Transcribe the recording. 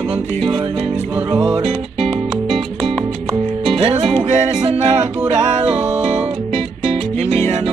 Contigo en el mismo error. De las mujeres andaba curado. Y mira, no.